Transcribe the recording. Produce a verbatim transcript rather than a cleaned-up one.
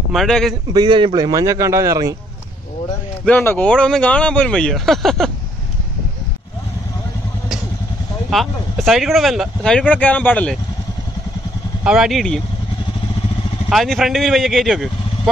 മഴയൊക്കെ പെയ്ത് കഴിഞ്ഞപ്പോഴേ മഞ്ഞൊക്കെ കണ്ടാൻ ഇറങ്ങി. ഇത് കണ്ടോ, കോട ഒന്നും കാണാൻ പോലും വയ്യ. ആ സൈഡിൽ കൂടെ വേണ്ട, സൈഡിൽ കൂടെ കയറാൻ പാടല്ലേ, അവിടെ അടി ഇടിക്കും. ആ നീ ഫ്രണ്ട് വീൽ പയ്യെ കയറ്റി വെക്ക്.